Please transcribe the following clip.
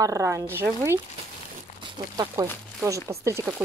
Оранжевый. Вот такой. Тоже, посмотрите, какой.